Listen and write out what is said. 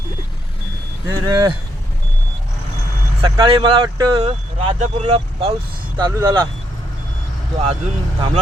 तर सकाळी मला वाटतं राजापूरला पाऊस चालू झाला, तो अजून थांबला.